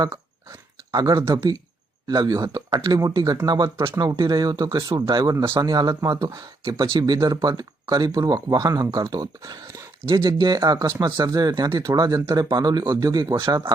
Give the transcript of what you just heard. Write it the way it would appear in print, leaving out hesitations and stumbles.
આગળ ધપી લાવ્યો હતો. આટલી મોટી ઘટના બાદ પ્રશ્ન ઉઠી રહ્યો હતો કે શું ડ્રાઈવર નશાની હાલતમાં હતો કે પછી બેદરકારીપૂર્વક વાહન હંકારતો હતો? જે જગ્યાએ આ અકસ્માત સર્જાયો ત્યાંથી થોડા જ અંતરે પાનોલી ઔદ્યોગિક વસાહત.